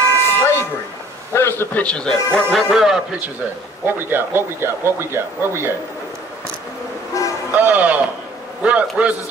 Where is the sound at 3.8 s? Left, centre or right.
Right.